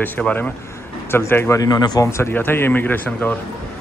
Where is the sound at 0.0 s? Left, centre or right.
Centre.